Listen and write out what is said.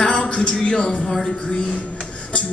How could your young heart agree to